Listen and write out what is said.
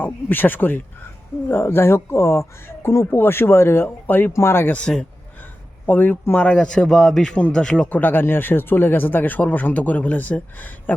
বিশ্বাস করি। যাই হোক, কোনো প্রবাসী বাইরে ওয়াইফ মারা গেছে, বা 20-50 লক্ষ টাকা নিয়ে সে চলে গেছে, তাকে সর্বশান্ত করে ফেলেছে।